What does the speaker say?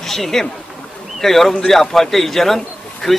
주신 힘. 그러니까 여러분들이 아파할 때 이제는 그